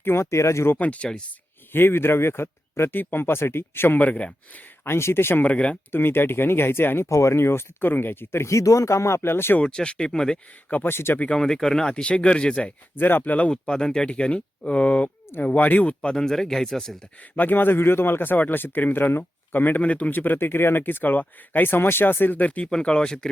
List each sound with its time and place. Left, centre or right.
0.0 s speech: left
0.8 s speech: left
1.7 s speech: left
4.9 s speech: left
5.4 s speech: left
5.9 s speech: left
7.1 s speech: left
9.6 s speech: centre
10.7 s speech: left
10.9 s speech: left
11.3 s speech: centre
13.0 s speech: left
13.5 s speech: centre
17.3 s speech: left; by 23.3 s centre